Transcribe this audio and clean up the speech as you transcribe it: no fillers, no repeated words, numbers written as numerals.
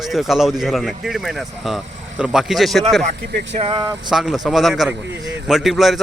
कालावधी झाला नाही. 1-1.5 महिन्याचा. हां, तर बाकीचे पण मला शेतकरी बाकीपेक्षा चांगलं समाधानकारक. बऱ्यापैकी हे झालं. मल्टीप्लायरचा.